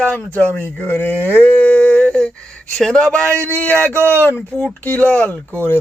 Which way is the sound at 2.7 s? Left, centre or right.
Centre.